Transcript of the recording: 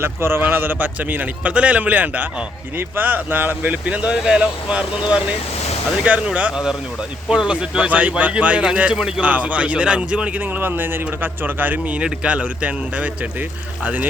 കുറവാണ്, അതുപോലെ പച്ച മീനാണ്. ഇപ്പോഴത്തെ ലേലം വിളിയാണ്ട. ഇനിയിപ്പ നാളെ വെളുപ്പിനെന്തോ ലേലം മാറുന്നെന്ന് പറഞ്ഞ് അതെനിക്ക് അറിഞ്ഞൂടാ. അതറിഞ്ഞൂടാ. ഇപ്പോഴുള്ള സിറ്റുവേഷൻ വൈകുന്നേരം 5 മണിക്കുള്ള വൈകുന്നേരം 5 മണിക്ക് നിങ്ങൾ വന്നു കഴിഞ്ഞാൽ ഇവിടെ കച്ചവടക്കാർ മീൻ എടുക്കാമല്ലോ. ഒരു തെണ്ട വെച്ചിട്ട് അതിന്.